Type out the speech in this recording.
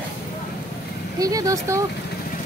ठीक है दोस्तों।